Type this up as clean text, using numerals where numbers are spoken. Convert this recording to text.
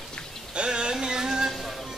آمين.